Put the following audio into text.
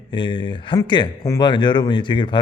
함께 공부하는 여러분이 되길 바랍니다.